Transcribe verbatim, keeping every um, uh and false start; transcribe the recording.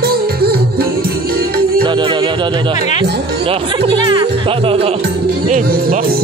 Dah, dah, dah, dah, dah, dah, dah. Dah. Tak, tak, tak. Eh, bah.